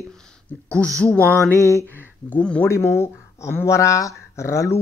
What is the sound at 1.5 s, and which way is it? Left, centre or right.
Speech, left.